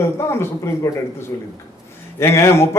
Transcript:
தான் நம்ம supreme court எடுத்து சொல்லியிருக்கு. ஏங்க,